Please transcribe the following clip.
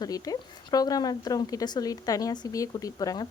சொல்லிட்டு ப்ரோக்ராம் நடத்துகிறவங்க கிட்ட சொல்லிட்டு தனியாக சிபியை கூட்டிகிட்டு போகிறாங்க.